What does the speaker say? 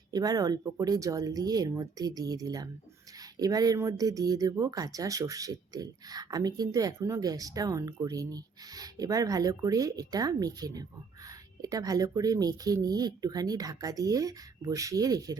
এবার অল্প করে জল দিয়ে এর মধ্যে দিয়ে দিলাম। এবার এর মধ্যে দিয়ে দেবো কাঁচা সর্ষের তেল। আমি কিন্তু এখনও গ্যাসটা অন করিনি। এবার ভালো করে এটা মেখে নেব। এটা ভালো করে মেখে নিয়ে একটুখানি ঢাকা দিয়ে বসিয়ে রেখে দেবো।